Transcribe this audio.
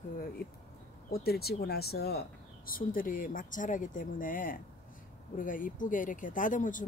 꽃들이 지고 나서 순들이 막 자라기 때문에 우리가 이쁘게 이렇게 다듬어.